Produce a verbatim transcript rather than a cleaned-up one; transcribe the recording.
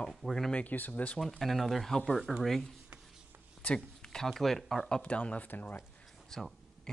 We're gonna make use of this one and another helper array to calculate our up, down, left, and right. So.